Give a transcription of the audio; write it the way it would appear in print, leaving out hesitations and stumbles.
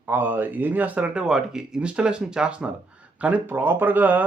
ఏం చేస్తారంటే వాటికి ఇన్స్టాలేషన్ చేస్తున్నారు, కానీ ప్రాపర్గా.